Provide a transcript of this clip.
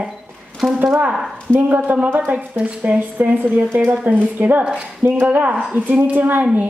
本当はりんごとまばたきとして出演する予定だったんですけど、りんごが1日前に。